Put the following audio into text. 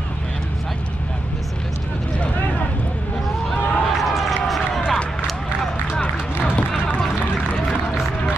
Okay, I'm inside. This invested with a.